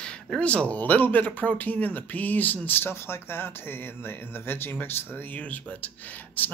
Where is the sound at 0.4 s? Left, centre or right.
Left.